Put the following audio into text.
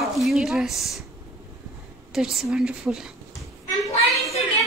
New dress. That's wonderful. I'm planning to give.